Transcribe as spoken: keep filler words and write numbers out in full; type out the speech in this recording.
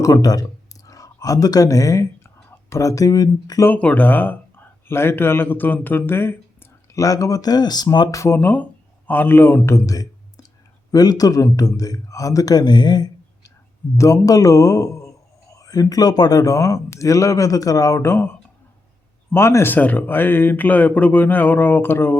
పడుకుంటారు. అందుకని ప్రతి ఇంట్లో కూడా లైట్ వెలుగుతూ ఉంటుంది, లేకపోతే స్మార్ట్ ఫోను ఆన్లో ఉంటుంది, వెలుతురు ఉంటుంది. అందుకని దొంగలు ఇంట్లో పడడం, ఇళ్ళ మీదకి రావడం మానేశారు. అవి ఇంట్లో ఎప్పుడు పోయినా ఎవరో ఒకరు.